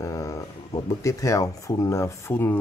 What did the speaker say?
Một bước tiếp theo phun.